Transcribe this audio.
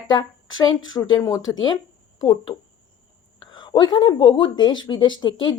একটা ট্রেন রুটের মধ্য দিয়ে পড়তো। ওইখানে বহু দেশ বিদেশ থেকে।